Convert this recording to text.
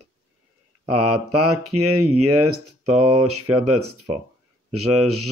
A takie jest to świadectwo, że